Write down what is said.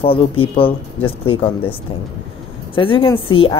Follow people, just click on this thing. So as you can see,